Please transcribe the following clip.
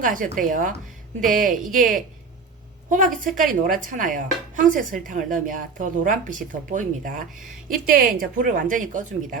하셨대요. 근데 이게 호박이 색깔이 노랗잖아요. 황색 설탕을 넣으면 더 노란빛이 더 보입니다. 이때 이제 불을 완전히 꺼줍니다.